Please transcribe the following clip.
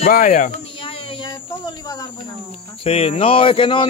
Vaya. Ella todo le iba a dar buena nota. Sí, no, es que no.